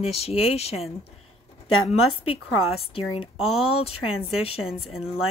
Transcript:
Initiation that must be crossed during all transitions in